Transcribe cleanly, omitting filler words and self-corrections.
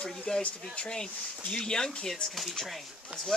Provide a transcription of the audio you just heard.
For you guys to be trained, you young kids can be trained as well.